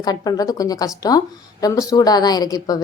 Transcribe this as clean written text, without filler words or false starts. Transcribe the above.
Cut பண்ணுறது கொஞ்சம் கஷ்டம். ரொம்ப சூடாக தான் இருக்குது இப்போ.